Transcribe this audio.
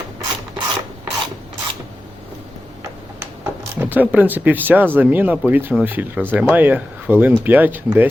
Оце, в принципі, вся заміна повітряного фільтра. Займає хвилин 5-10.